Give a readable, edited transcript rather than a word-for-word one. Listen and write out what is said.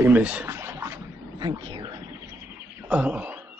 Miss. Thank you. Oh.